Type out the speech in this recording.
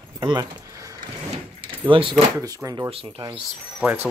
Never mind. He likes to go through the screen door sometimes, but it's a